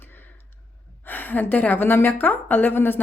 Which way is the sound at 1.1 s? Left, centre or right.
Left.